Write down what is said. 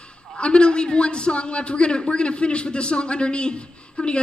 I'm gonna leave one song left. We're gonna finish with this song Underneath. How many guys?